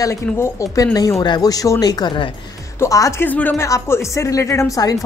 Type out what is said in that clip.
लेकिन वो ओपन नहीं हो रहा है, वो शो नहीं कर रहा है। तो आज के इस वीडियो में आपको इससे रिलेटेड हम सारी।